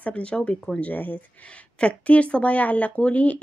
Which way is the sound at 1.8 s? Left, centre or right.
Left.